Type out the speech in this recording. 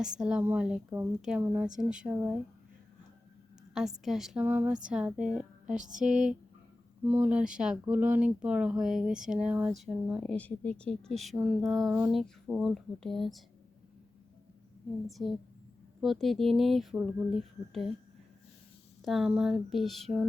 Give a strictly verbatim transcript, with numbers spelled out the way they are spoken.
আসসালামু আলাইকুম, কেমন আছেন সবাই? আজকে আসলাম আমার ছাদে। আসছি, মূলার শাকগুলো অনেক বড় হয়ে গেছে নেওয়ার জন্য। এসে দেখি কি সুন্দর অনেক ফুল ফুটে আছে। যে প্রতিদিনই ফুলগুলি ফুটে। তা আমার ভীষণ।